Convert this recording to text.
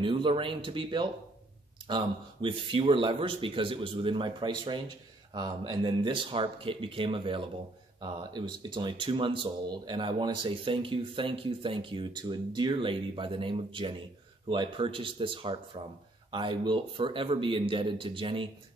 New Lorraine to be built with fewer levers because it was within my price range. And then this harp became available. It's only 2 months old, and I want to say thank you, thank you, thank you to a dear lady by the name of Jenny, who I purchased this harp from. I will forever be indebted to Jenny.